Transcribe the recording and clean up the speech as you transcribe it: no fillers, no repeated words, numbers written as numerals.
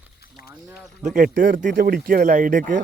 ഇത് കെട്ടി നിർത്തിയിട്ട് പിടിക്കുകയല്ലേ ഐഡിയക്ക്.